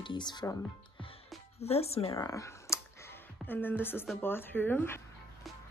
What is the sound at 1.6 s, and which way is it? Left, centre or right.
A woman's voice, centre.